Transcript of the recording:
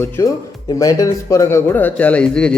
ఈ మెయింటెనెన్స్ పరంగా కూడా చాలా ఈజీగా.